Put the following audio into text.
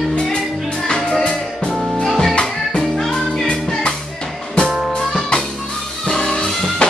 Don't you hear me talking, baby?